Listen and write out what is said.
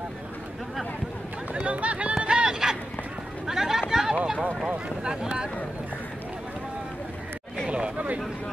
ହଁ, କହ, କହ।